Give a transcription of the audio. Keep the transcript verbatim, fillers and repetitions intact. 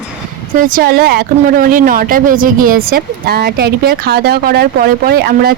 তো চলো, এখন মোটামুটি নটা বেজে গিয়েছে। আর ট্যাডি বিয়ার খাওয়া দাওয়া করার পরে পরে আমরা।